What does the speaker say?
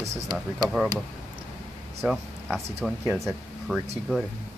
This is not recoverable. So acetone kills it pretty good.